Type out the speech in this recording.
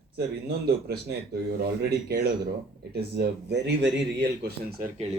Sir, ಇನ್ನೊಂದು ಪ್ರಶ್ನೆ ಇತ್ತು, ಇವರು ಆಲ್ರೆಡಿ ಕೇಳಿದ್ರು. It is a very very real question, sir, ಕೇಳಿ.